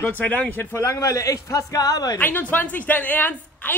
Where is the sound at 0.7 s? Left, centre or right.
Left.